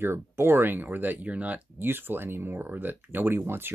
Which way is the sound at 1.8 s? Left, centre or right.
Right.